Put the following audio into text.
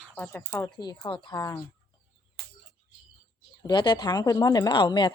พอจะเข้าที่เข้าทาง เหลือแต่ถังเพิ่นบ่ได้มาเอาแม่